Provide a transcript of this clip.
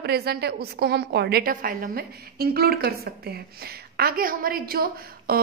Present है उसको हम कॉर्डेटा फाइलम में इंक्लूड कर सकते हैं। आगे हमारी जो